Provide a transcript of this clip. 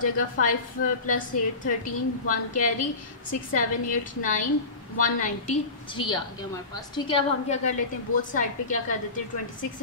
जाएगा 5 + 8 13, 1 carry, 6 7 8 9, 193 आ गया हमारे पास, ठीक है। अब हम क्या कर लेते हैं, बोथ साइड पे क्या कर देते हैं, 26।